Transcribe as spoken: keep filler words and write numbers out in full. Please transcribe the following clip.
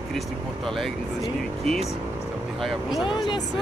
Cristo em Porto Alegre em dois mil e quinze. Estava de Hayabusa, agora Olha só.